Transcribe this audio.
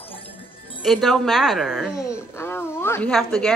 It don't matter. I don't want You have to get.